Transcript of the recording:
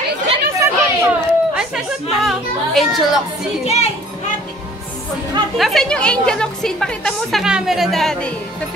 Ano sagot mo? Ano sagot mo? Angel Locsin. Nasaan yung Angel Locsin? Pakita mo sa camera, Daddy. Sa